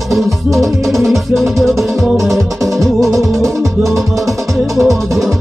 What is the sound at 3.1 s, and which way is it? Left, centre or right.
Music, right.